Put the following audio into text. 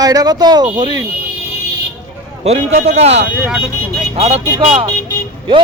এটা কত? হরিণ, হরিণ কত কা? 78 কা।